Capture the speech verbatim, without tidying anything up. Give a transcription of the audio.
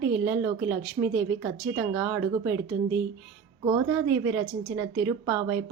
ఇళ్లలోకి లక్ష్మీదేవి ఖచ్చితంగా అడుగు పెడుతుంది. గోదాదేవి రచించిన తిరుప్పావై.